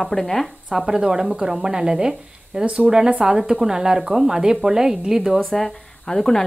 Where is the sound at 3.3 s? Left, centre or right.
Centre.